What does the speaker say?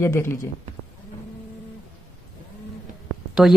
ये देख लीजिए। तो ये।